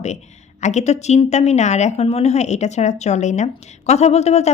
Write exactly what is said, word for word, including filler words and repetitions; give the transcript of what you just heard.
আগে তো চিনতামই না, আর এখন মনে হয় এটা ছাড়া চলেই না। কথা বলতে বলতে।